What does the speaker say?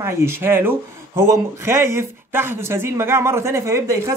معيشها له، هو خايف تحدث هذه المجاعة مرة ثانية فيبدا يخزن.